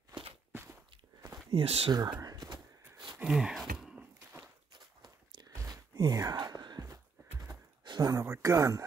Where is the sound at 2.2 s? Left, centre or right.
Right.